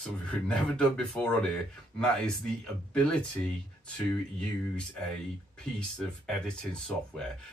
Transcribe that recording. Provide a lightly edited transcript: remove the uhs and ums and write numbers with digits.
Something we've never done before on here, and that is the ability to use a piece of editing software.